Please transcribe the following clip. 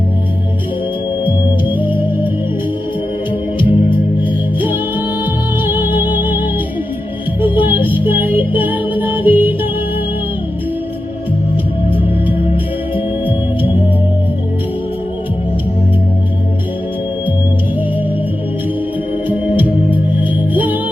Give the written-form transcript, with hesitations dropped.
Важка і темна війна.